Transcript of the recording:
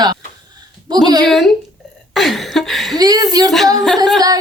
Bugün biz yurttan sesler.